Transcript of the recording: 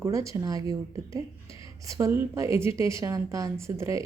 ಕೂಡ ಚೆನ್ನಾಗಿ ಹುಟ್ಟುತ್ತೆ. ಸ್ವಲ್ಪ ಎಜಿಟೇಷನ್ ಅಂತ ಅನಿಸಿದ್ರೆ.